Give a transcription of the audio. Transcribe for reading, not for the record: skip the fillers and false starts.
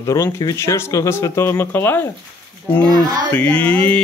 Подарунки від чешського Святого Миколая? Ух ти!